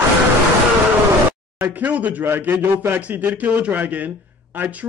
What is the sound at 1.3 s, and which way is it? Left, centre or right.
Speech, right.